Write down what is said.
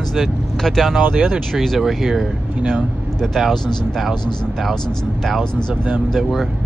That cut down all the other trees that were here, you know, the thousands and thousands and thousands and thousands of them that were.